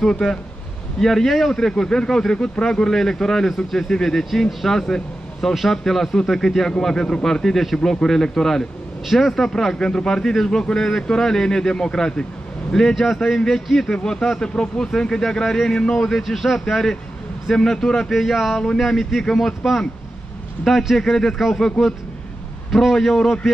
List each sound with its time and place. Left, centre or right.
0.1 s speech: centre
4.7 s speech: centre
9.0 s speech: centre
9.3 s speech: centre
12.9 s speech: centre
14.4 s speech: centre
18.1 s speech: centre
20.9 s speech: centre